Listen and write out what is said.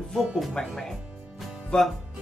Vô cùng mạnh mẽ. Vâng.